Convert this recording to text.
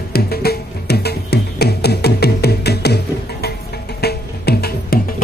(no speech)